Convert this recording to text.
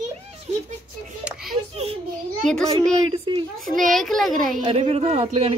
ये तो स्नेक लग रहा है। अरे मेरा तो हाथ लगाने।